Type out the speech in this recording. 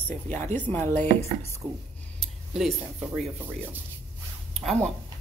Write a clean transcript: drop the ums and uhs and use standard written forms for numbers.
Y'all, this is my last scoop. Listen, for real, for real. I want.